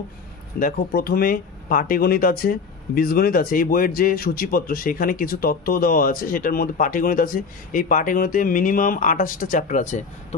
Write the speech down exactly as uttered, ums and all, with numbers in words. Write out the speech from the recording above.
দেখো, প্রথমে পাটিগণিত আছে, বীজগণিত আছে। এই বইয়ের যে সূচিপত্র সেখানে কিছু তথ্য দেওয়া আছে, সেটার মধ্যে পাটিগণিত আছে। এই পাটিগণিতে মিনিমাম আঠাশটা চ্যাপ্টার আছে। তো।